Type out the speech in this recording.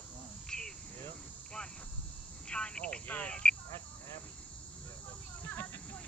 2, 1. Time Oh yeah, expired. That's heavy.